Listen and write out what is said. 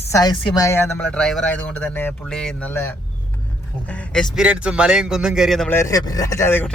സാഹസ്യമായ നമ്മളെ ഡ്രൈവർ ആയതുകൊണ്ട് തന്നെ പുള്ളി നല്ല എക്സ്പീരിയൻസും മലയും കുന്നും കയറിയ നമ്മളെ രാജാതെ.